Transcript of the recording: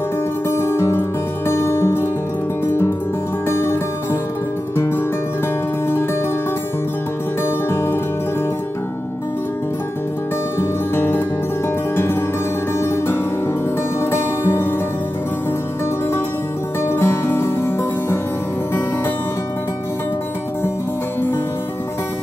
(no speech)